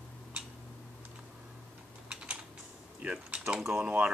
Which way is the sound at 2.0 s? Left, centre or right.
Centre.